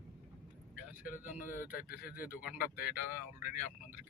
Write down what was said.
গ্যাসের জন্য চাইতেছি যে দোকানটাতে, এটা অলরেডি আপনাদেরকে।